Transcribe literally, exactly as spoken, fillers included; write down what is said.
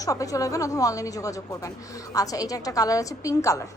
শপে চলে যাবেন অথবা অনলাইনে যোগাযোগ করবেন। আচ্ছা, এটা একটা কালার আছে, পিঙ্ক কালার।